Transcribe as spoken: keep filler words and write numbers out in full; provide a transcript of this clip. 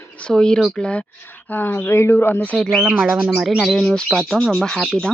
So ஈரோட்டில், வேலூர் அந்த சைட்லலாம் மழை வந்த மாதிரி நிறைய நியூஸ் பார்த்தோம். ரொம்ப ஹாப்பி தான்.